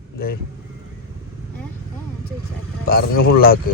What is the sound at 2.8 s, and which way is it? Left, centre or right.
Speech, left.